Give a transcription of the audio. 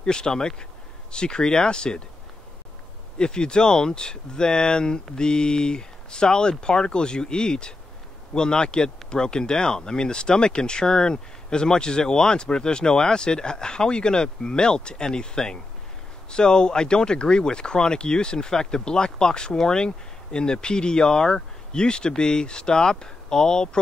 Your stomach secrete acid. If you don't, then the solid particles you eat will not get broken down. I mean, the stomach can churn as much as it wants, but if there's no acid, how are you going to melt anything? So I don't agree with chronic use. In fact, the black box warning in the PDR used to be stop all